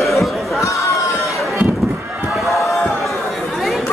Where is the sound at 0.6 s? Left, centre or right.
Left.